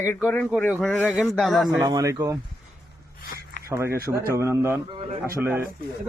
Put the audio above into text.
Packet করেন, করে ওখানে রাখেন, দাম। আসসালামু আলাইকুম, সবাইকে শুভেচ্ছা অভিনন্দন। আসলে।